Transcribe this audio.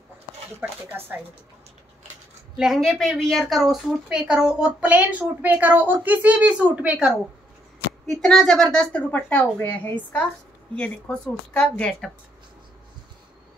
दुपट्टे का साइज देखो, लहंगे पे वियर करो, सूट पे करो और प्लेन सूट पे करो और किसी भी सूट पे करो, इतना जबरदस्त दुपट्टा हो गया है इसका। ये देखो सूट का गेटअप।